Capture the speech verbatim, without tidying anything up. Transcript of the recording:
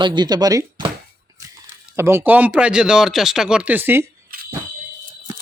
দিতে পারি এবং কম প্রাইজে দেওয়ার চেষ্টা করতেছি।